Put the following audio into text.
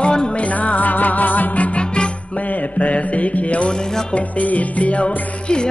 นไม่นาน แม่แพรสีเขียวเนื้อคงซีดเซียว